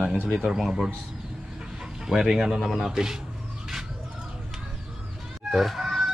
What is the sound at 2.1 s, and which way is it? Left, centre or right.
Speech, centre.